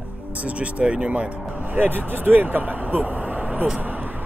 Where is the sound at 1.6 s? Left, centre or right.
Right.